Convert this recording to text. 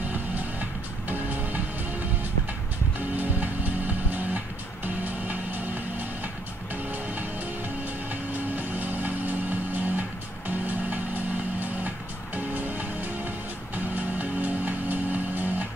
(no speech)